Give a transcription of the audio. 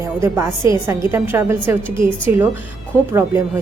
ওদের বাসে সঙ্গীতাম ট্রাভেলসে হচ্ছে গিয়ে এসেছিলো, খুব প্রবলেম হয়েছে।